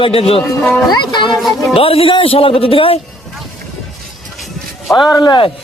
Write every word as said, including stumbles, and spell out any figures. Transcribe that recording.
ধর দিকে শালার ভিতর দিকে। আরে।